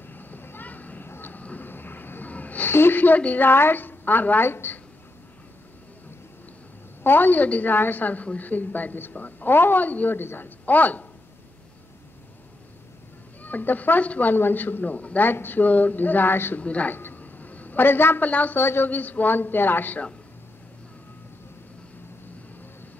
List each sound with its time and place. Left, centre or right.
0.1 s vehicle: left
1.0 s vehicle: left
1.4 s a sound: left
2.7 s a woman's voice: left
7.0 s a woman's voice: left
10.1 s a woman's voice: left
10.6 s speech: left
13.4 s a woman's voice: left
15.2 s a woman's voice: left
16.5 s speech: left
16.9 s a sound: left
18.3 s a woman's voice: left
18.6 s a woman's voice: left
18.9 s a woman's voice: left